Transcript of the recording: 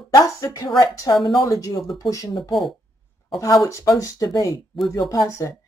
That's the correct terminology of the push and the pull, of how it's supposed to be with your person.